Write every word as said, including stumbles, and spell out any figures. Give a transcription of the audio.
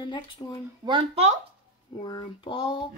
The next one. Wurmple. Wurmple.